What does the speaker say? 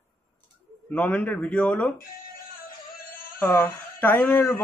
9 মিনিটের ভিডিও হলো। টাইমের।